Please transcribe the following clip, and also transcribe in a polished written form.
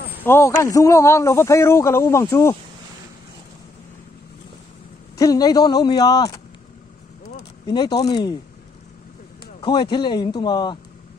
Aw kan zung lo ngang lo va phei ru ka lo um ang chu. Thil in ei dawn lo mi a? In ei tawh mi? Khawnge thil ei in tum a?